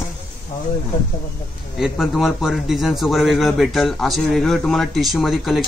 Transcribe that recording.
यात पण तुम्हाला परत डिझाईन्स वगैरे वेगळं भेटेल. असे वेगवेगळे तुम्हाला टिश्यू मध्ये कलेक्शन.